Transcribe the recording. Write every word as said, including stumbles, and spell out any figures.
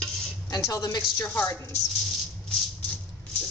until the mixture hardens.